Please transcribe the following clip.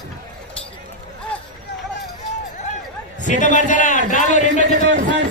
సిద్ధపరచాల డ్రాలో రెండో జత సార్.